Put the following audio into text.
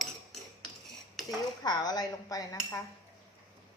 ซีอิ๊วขาวอะไรลงไปนะคะ